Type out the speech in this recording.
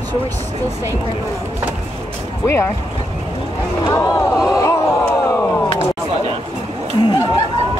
So we're still staying for everyone else? We are.